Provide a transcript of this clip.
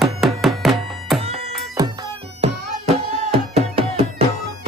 (no speech)